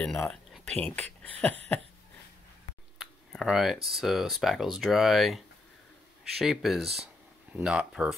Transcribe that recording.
And not pink. Alright, so spackle's dry. Shape is not perfect.